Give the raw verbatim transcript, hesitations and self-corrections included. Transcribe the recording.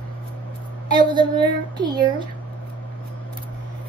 It was a little tears.